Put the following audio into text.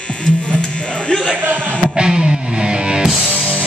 Music!